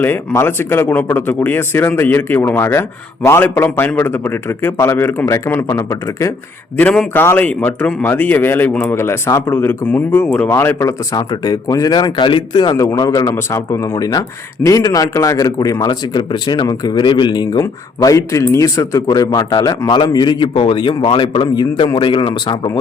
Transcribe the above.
மலச்சிக்கலை குணப்படுத்தக்கூடிய சிறந்த இயற்கை உணவாக வாழைப்பழம் பயன்படுத்தப்பட்டு இருக்கு. பல பேருக்கும் ரெக்கமெண்ட் பண்ணப்பட்டிருக்கு. தினமும் காலை மற்றும் மதிய வேலை உணவுகளை சாப்பிடுவதற்கு முன்பு ஒரு வாழைப்பழத்தை சாப்பிட்டுட்டு கொஞ்ச நேரம் கழித்து அந்த உணவுகளை நம்ம சாப்பிட்டு வந்தோம் அப்படின்னா நீண்ட நாட்களாக இருக்கக்கூடிய மலச்சிக்கல் பிரச்சனை நமக்கு விரைவில் நீங்கும். வயிற்றில் நீர் சத்து குறைபாட்டால் மலம் இறுகி போவதையும் வாழைப்பழம் இந்த முறைகளை நம்ம சாப்பிடும்போது.